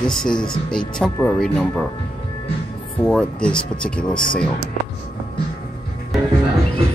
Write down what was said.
This is a temporary number for this particular sale.